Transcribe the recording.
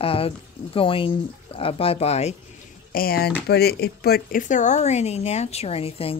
going bye-bye. But if there are any gnats or anything,